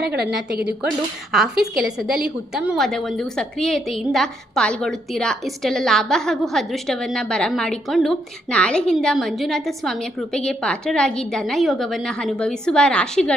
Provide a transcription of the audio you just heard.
ಗಳನ್ನು ತೆಗೆದುಕೊಂಡು ಆಫೀಸ್ ಕೆಲಸದಲ್ಲಿ ಉತ್ತಮವಾದ ಒಂದು ಸಕ್ರಿಯತೆಯಿಂದ ಪಾಲ್ಗೊಳ್ಳುತ್ತೀರಾ. ಇಷ್ಟೆಲ್ಲ ಲಾಭ ಹಾಗೂ ಅದೃಷ್ಟವನ್ನು ಬರಮಾಡಿಕೊಂಡು ನಾಳೆಯಿಂದ ಮಂಜುನಾಥ ಸ್ವಾಮಿಯ ಕೃಪೆಗೆ ಪಾತ್ರರಾಗಿ ಧನಯೋಗವನ್ನು ಅನುಭವಿಸುವ ರಾಶಿಗಳು.